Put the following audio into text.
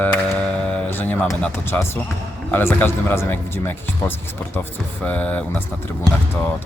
Że nie mamy na to czasu, ale za każdym razem, jak widzimy jakichś polskich sportowców u nas na trybunach, to